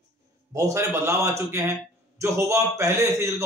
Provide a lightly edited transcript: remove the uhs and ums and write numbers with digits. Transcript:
बहुत सारे बदलाव आ चुके हैं। जो होवा पहले सीजन का।